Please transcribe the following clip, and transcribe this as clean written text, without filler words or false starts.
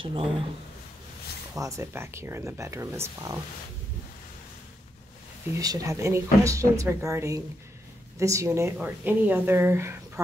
Closet back here in the bedroom as well. If you should have any questions regarding this unit or any other